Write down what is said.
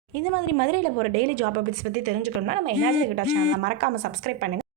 இந்த மாதிரி மதுரையில் போகிற daily job updates பற்றி தெரிஞ்சுக்கணும்னா நம்ம என்ஆர்ஜி கிட்டா சேனலை மறக்காமல் சப்ஸ்கிரைப் பண்ணுங்கள்.